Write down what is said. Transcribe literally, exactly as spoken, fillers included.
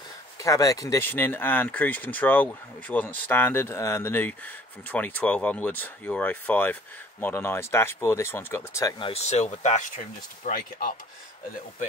Cab air conditioning and cruise control, which wasn't standard, and the new from twenty twelve onwards Euro five modernised dashboard. This one's got the Techno silver dash trim just to break it up a little bit.